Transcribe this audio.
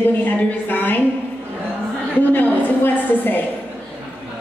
When he had to resign? Who knows? Who wants to say?